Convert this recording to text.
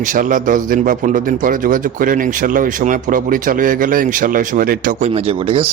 ইনশাল্লাহ 10 দিন বা 15 দিন পরে যোগাযোগ করেন, ইনশাল্লাহ ওই সময় পুরোপুরি চালু হয়ে গেলে ইনশাল্লাহ ওই সময় রেটটা কমে যাবো, ঠিক আছে।